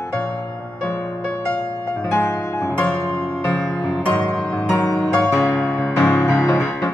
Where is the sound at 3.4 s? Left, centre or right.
Left.